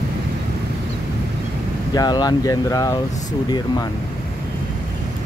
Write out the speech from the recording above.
Jalan Jenderal Sudirman.